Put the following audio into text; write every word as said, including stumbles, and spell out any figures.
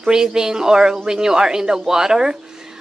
Breathing or when you are in the water.